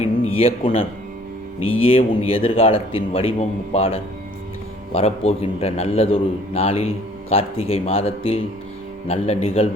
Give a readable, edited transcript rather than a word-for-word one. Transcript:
இயக்குனர், நீயே உன் எதிர்காலத்தின் வடிவமைப்பாளர். வரப்போகின்ற நல்லதொரு நாளில் கார்த்திகை மாதத்தில் நல்ல நிகழ்வு.